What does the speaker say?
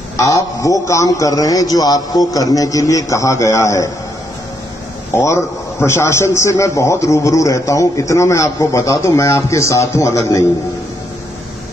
आप वो काम कर रहे हैं जो आपको करने के लिए कहा गया है और प्रशासन से मैं बहुत रूबरू रहता हूं, इतना मैं आपको बता दूं, मैं आपके साथ हूं, अलग नहीं हूं।